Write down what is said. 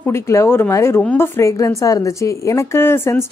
பிடிக்கல, ஒரு மாதிரி ரொம்ப ஃப்ரேக்ரன்ஸாக இருந்துச்சு. எனக்கு சென்சிட்டிவ்.